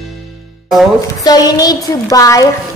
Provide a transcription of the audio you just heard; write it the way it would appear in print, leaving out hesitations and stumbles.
So you need to buy.